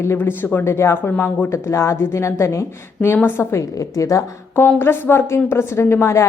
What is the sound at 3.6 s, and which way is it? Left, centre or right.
Speech, left.